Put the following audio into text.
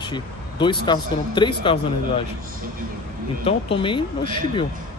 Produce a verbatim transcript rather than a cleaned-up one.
Dois carros foram, três carros na realidade. Então eu tomei meu chibio.